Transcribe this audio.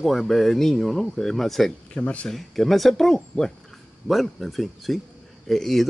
Con el niño, ¿no? Que es Marcel. Que es Marcel. Que es Marcel Proust. Bueno, en fin, sí. Y